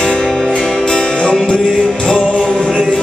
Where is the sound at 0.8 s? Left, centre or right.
Left.